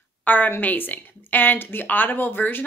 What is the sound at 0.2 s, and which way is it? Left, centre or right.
A woman's voice, left.